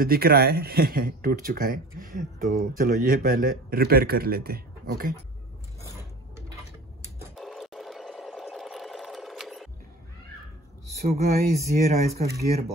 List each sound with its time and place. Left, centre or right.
0.0 s speech: right
7.2 s sewing machine: centre
11.0 s speech: right